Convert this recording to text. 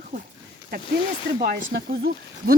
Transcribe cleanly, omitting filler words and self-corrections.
Так ти не стрибаєш на козу.